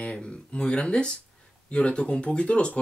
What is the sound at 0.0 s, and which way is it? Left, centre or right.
Speech, left.